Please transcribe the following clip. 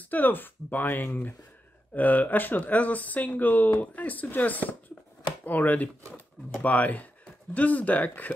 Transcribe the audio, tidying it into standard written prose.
Instead of buying Ashnod as a single, I suggest already buy this deck.